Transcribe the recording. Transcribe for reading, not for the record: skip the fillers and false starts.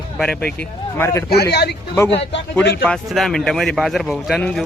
बऱ्यापैकी मार्केट फुल आहे. बघू, पुढील 5 ते 10 मिनिटामध्ये बाजार भाव जाणून घेऊ.